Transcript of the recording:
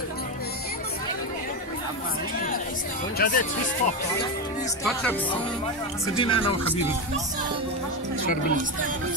سدينا أنا وحبيبي شربل.